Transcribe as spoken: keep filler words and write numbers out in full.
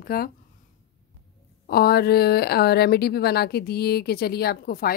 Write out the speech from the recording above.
का और रेमेडी भी बना के दिए कि चलिए आपको फ़ायदा।